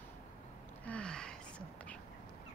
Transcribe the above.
Супер.